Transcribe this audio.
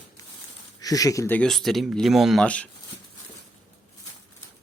Şu şekilde göstereyim. Limonlar.